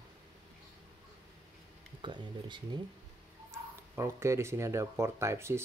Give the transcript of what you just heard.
Bukanya dari sini. Oke, di sini ada port Type C.